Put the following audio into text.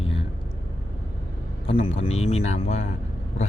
นี่ฮะ พ่อหนุ่มคนนี้มีนามว่า